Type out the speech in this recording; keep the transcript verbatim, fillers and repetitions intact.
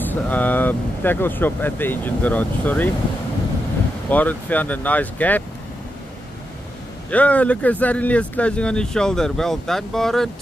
Um, tackle shop at the Engen garage, sorry. Barend found a nice gap. Yeah, look at suddenly it's closing on his shoulder. Well done, Barend.